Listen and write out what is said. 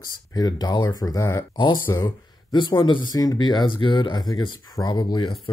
Paid $1 for that. Also, this one doesn't seem to be as good. I think it's probably a